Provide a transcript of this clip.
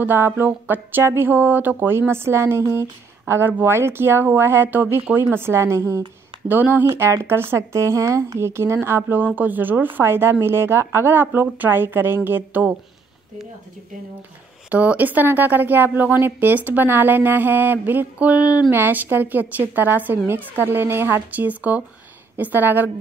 आप लोग कच्चा भी हो तो कोई मसला नहीं, अगर बॉईल किया हुआ है तो भी कोई मसला नहीं, दोनों ही ऐड कर सकते हैं। यकीनन आप लोगों को ज़रूर फ़ायदा मिलेगा अगर आप लोग ट्राई करेंगे तो। इस तरह का करके आप लोगों ने पेस्ट बना लेना है, बिल्कुल मैश करके अच्छी तरह से मिक्स कर लेने हैं हर चीज़ को। इस तरह अगर।